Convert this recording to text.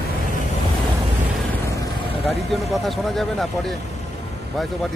গাড়ির জন্য কথা শোনা যাবে না, পরে ভয়েস ওভার।